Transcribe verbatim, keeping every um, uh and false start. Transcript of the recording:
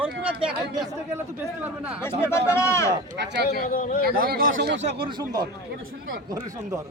বেচতে গেলে তো বেচতে পারবে না। বেচতে পারবে না। আচ্ছা আচ্ছা। দাম কওয়া সমস্যা, গরু সুন্দর, গরু সুন্দর। গরু সুন্দর।